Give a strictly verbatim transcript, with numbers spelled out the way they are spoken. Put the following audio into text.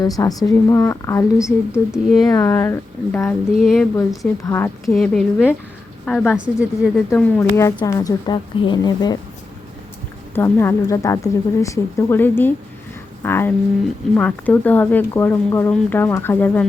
শাশুড়ি মা আলু সেদ্ধ দিয়ে আর ডাল দিয়ে বলছে ভাত খেয়ে বেরোবে, আর বাসে যেতে যেতে তো মুড়ি আর চানাচুরটা খেয়ে নেবে। তো আমি আলুটা তাড়াতাড়ি করে সেদ্ধ করে দিই, আর মাখতেও তো হবে, গরম গরমটা মাখা যাবে না।